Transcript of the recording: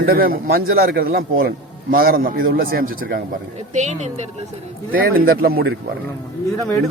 ரெண்டுமே மஞ்சளா இருக்கிறதெல்லாம் போலன், மகரந்தம். இது உள்ள சேமிச்சு வச்சிருக்காங்க பாருங்க. தேன் எந்த இடத்துல சார்? தேன் இந்த இடத்துல மூடி இருக்கு பாருங்க.